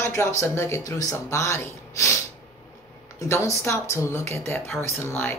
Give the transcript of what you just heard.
Drops a nugget through somebody, don't stop to look at that person like,